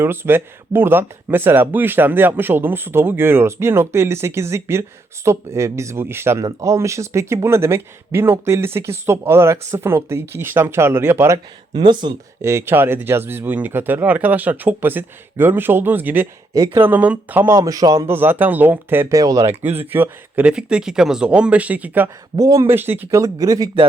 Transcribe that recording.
Ve buradan mesela bu işlemde yapmış olduğumuz stop'u görüyoruz. 1.58'lik bir stop biz bu işlemden almışız. Peki bu ne demek? 1.58 stop alarak 0.2 işlem karları yaparak nasıl kar edeceğiz biz bu indikatörleri? Arkadaşlar, çok basit. Görmüş olduğunuz gibi ekranımın tamamı şu anda zaten long TP olarak gözüküyor. Grafik dakikamız da 15 dakika. Bu 15 dakikalık grafikler.